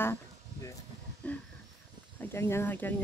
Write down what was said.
예. 학양양.